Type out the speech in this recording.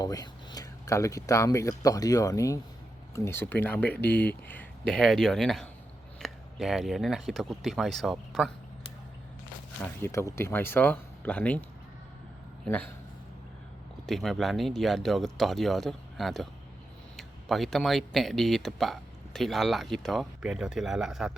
Weh. Kalu kito ambik getoh dio ni, ni Supi nok ambik di dehe dio ni nah. Dehe dio ni nah, kito kutih mai so. Prah. Ha, kito kutih mai so belah ni. Ni nah. Kutih mai belah ni, dio ado getoh dio tu. Ha tu. Pah kito mari tek di tepak tahi lalak kito. Pi ado tahi lalak satu.